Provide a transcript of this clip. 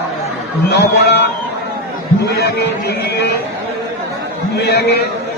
নপাড়া 2-1 এগিয়ে, 2-1।